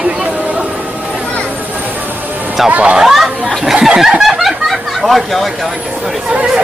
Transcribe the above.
Copot. Oke, oke, oke. Sorry, sorry.